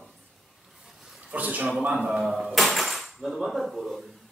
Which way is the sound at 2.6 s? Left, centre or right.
Centre.